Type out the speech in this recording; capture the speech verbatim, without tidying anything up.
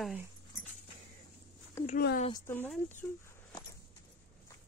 रुवा जस्तो मान्छु।